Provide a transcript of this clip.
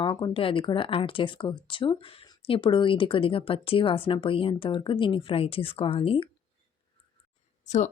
ఉంటే అది కూడా యాడ్ చేసుకోవచ్చు. ఇప్పుడు ఇది కొద్దిగా పచ్చి వాసన పోయేంత వరకు దీన్ని ఫ్రై చేసుకోవాలి. సో